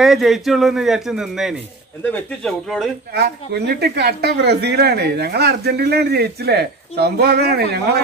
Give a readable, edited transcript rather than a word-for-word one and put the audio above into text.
ജയിച്ചുള്ളൂ എന്ന് വിചാരിച്ച് നിന്നേനി. എന്താ വെറ്റിച്ചോ കുട്ടികളോട്? കുഞ്ഞിട്ട് കട്ട ബ്രസീലാണ്, ഞങ്ങൾ അർജന്റീനയാണ് ജയിച്ചില്ലേ. സംഭവം അതാണ് ഞങ്ങൾ.